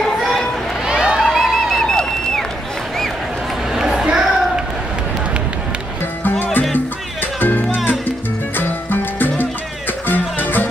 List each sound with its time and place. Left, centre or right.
0.8 s run: centre
1.2 s music: centre
3.7 s a sound: centre
7.3 s music: left